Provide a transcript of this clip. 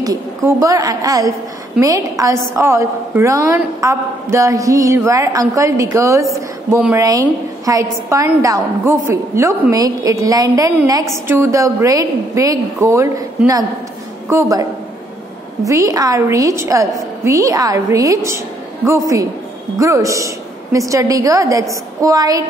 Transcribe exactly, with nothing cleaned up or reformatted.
Cooper and Elf made us all run up the hill where Uncle Digger's boomerang had spun down. Goofy, look, Mick, it landed next to the great big gold nugget. Cooper, we are rich, Elf. We are rich. Goofy, Grush. Mister Digger, that's quite.